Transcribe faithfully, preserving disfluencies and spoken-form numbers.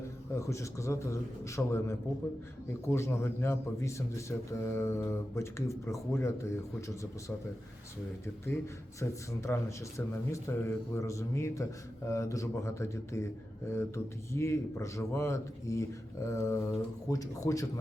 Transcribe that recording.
Е, Хочу сказати, шалений попит. І кожного дня по вісімдесят е, батьків приходять і хочуть записати своїх дітей. Це центральна частина міста, як ви розумієте, е, дуже багато дітей е, тут є і проживають, і е, хоч- хочуть.